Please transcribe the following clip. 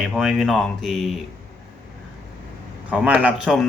พ่อแม่พี่น้องที่ เขามารับชม